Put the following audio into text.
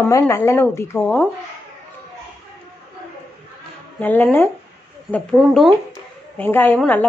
நம்ம நல்லெண்ணெய் ஊற்றிக்குவோம். நல்லெண்ணெய் இந்த பூண்டும் வெங்காயமும் நல்லா.